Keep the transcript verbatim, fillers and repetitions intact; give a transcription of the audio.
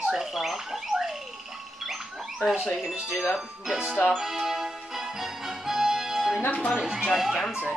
So far. Uh, so you can just do that and get a star. I mean, that planet is gigantic.